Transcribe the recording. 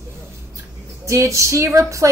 Did she replace